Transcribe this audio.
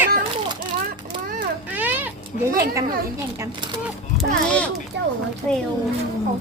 มา อย่าแย่งกันลูกอย่าแย่งกัน เจ้าเฟล